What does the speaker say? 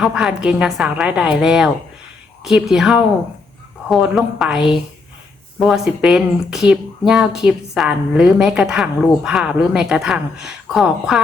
เฮาผ่านเกณฑ์การสร้างรายได้แล้ว คลิปที่เฮาโพสต์ลงไป บ่ว่าสิเป็นคลิปยาวคลิปสั้นหรือแม้กระทั่งรูปภาพ หรือแม้กระทั่งข้อความ